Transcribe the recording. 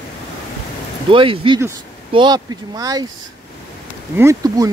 Dois vídeos top demais. Muito bonito.